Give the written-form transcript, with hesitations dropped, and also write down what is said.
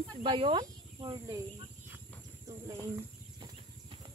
Ba yun? 4 lane. 2 lane.